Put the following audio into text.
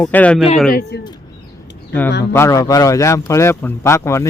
કર્યા ન કરું. પારવા પારવા જામ ફળે પણ પાકવા.